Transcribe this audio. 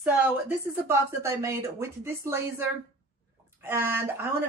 So this is a box that I made with this laser, and I want to